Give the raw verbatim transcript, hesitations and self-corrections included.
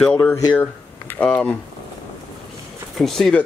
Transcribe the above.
Builder here. Um, you can see that.